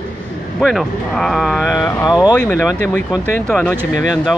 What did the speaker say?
Bueno, a hoy me levanté muy contento. Anoche me habían dado